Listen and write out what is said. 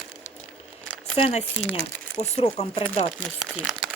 Все насіння по срокам придатності.